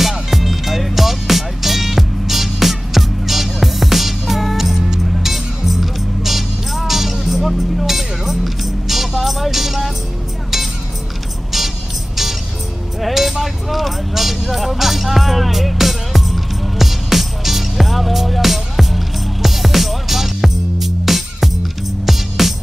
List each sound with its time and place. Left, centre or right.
0.3 s music: centre
13.0 s music: centre